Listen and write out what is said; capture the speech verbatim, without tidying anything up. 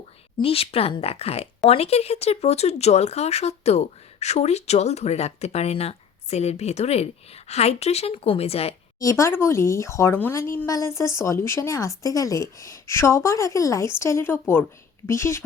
নিষ্প্রাণ দেখায়। অনেকের ক্ষেত্রে প্রচুর জল খাওয়া সত্ত্বেও শরীর জল ধরে রাখতে পারে না, সেলের ভেতরের হাইড্রেশন কমে যায়। এবার বলি, হরমোনাল ইমব্যালেন্সের সলিউশনে আসতে গেলে সবার আগে লাইফস্টাইলের ওপর বিশেষ।